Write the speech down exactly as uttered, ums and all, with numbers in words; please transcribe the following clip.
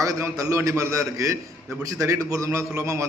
பார்க்கறதுக்கு தள்ளு வண்டி மாதிரி தான் இருக்குது. இதை பிடிச்சி தள்ளிட்டு போகிறதுலாம் சுலபமாக.